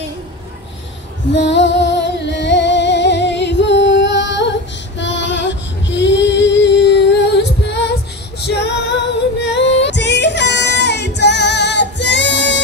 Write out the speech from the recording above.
The labor of our heroes past shall never.